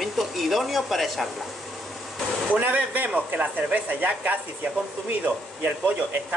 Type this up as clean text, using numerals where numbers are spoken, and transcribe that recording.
Momento idóneo para echarla. Una vez vemos que la cerveza ya casi se ha consumido y el pollo está